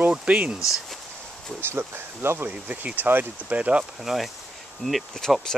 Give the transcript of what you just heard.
Broad beans, which look lovely. Vicky tidied the bed up and I nipped the tops